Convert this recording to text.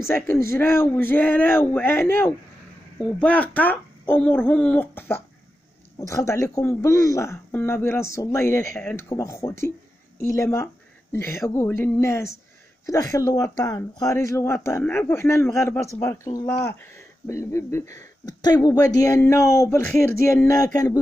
مساكن جراو وجاراو وعاناو وباقا أمورهم موقفه. ودخلت عليكم بالله والنبي رسول الله إلى لحق عندكم اخوتي، إلى ما لحقوه للناس في داخل الوطن وخارج الوطن. نعرفوا حنا المغاربة تبارك الله بالطيبوبه ديالنا وبالخير ديالنا. كان.